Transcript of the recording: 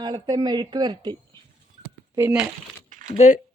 നാളത്തെ മെഴുക്ക് പുരട്ടി. പിന്നെ ഇത്.